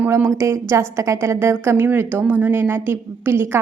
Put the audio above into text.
मग ते जास्त काय त्याला दर कमी मिळतो, म्हणून आहे ना ती पिल्ली.